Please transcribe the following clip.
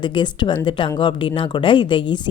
Guest வந்துட்டாங்க அப்படின்னா கூட இதை ஈஸியாக.